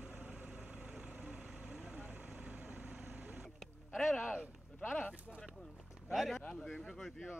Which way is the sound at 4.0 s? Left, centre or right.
Centre.